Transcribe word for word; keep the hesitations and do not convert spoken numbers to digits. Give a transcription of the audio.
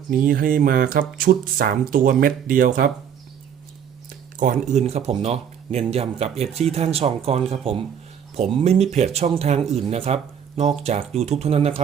นี้ให้มาครับชุด สาม ตัวเม็ดเดียวครับ ก่อนอื่นครับผมเนาะเน้นย้ำกับ FC ทางช่องก่อนครับผม ผมไม่มีเพจช่องทางอื่นนะครับ นอกจาก YouTube เท่านั้นนะครับ